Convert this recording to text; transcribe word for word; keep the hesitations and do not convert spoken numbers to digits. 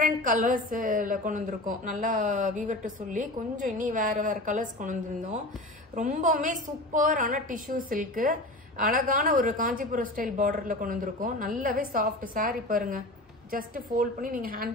Different கலர்ஸில் கொண்டு வந்திருக்கோம். நல்லா வீவர்கிட்ட சொல்லி கொஞ்சம் இனி வேறு வேறு கலர்ஸ் கொண்டு வந்திருந்தோம். ரொம்பவுமே சூப்பரான டிஷ்யூ சில்க்கு, அழகான ஒரு காஞ்சிபுரம் ஸ்டைல் பார்டரில் கொண்டு வந்திருக்கோம். நல்லாவே சாஃப்ட் saree பாருங்க. ஜஸ்ட் ஃபோல்ட் பண்ணி நீங்கள் ஹேண்ட்.